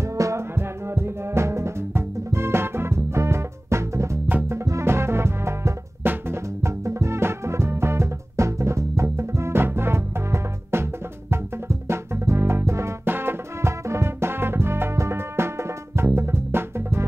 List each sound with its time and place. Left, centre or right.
0.0 s music: right
13.1 s music: right